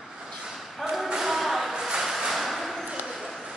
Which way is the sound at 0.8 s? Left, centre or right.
Centre.